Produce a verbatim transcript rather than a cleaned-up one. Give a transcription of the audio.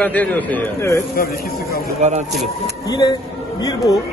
Garanti ediyorsun yani. Evet. Tabii ikisi kaldı. Garantili. Yine bir boğum.